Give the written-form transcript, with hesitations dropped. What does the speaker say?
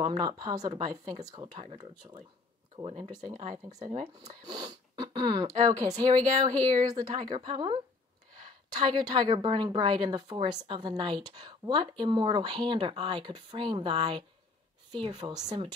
I'm not positive, but I think it's called Tiger George Solley. Cool and interesting, I think so anyway. Okay, so here we go. Here's the tiger poem. Tiger, tiger, burning bright in the forest of the night, what immortal hand or eye could frame thy fearful symmetry?